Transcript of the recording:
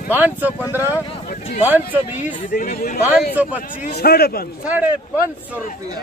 515, 520, 525, 550 रुपया।